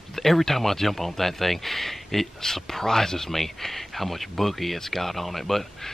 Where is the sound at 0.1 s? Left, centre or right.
Centre.